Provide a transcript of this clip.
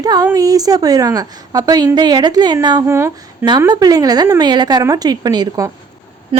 அவங்க ஈஸியாக போயிடுவாங்க. அப்போ இந்த இடத்துல என்ன ஆகும்? நம்ம பிள்ளைங்களை தான் நம்ம இலக்காரமாக ட்ரீட் பண்ணியிருக்கோம்.